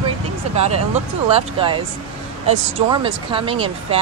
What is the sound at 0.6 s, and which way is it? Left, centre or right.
Speech, centre.